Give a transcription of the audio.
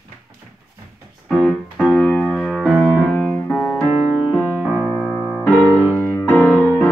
(no speech)